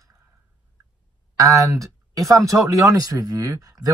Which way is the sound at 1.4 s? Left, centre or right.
Right.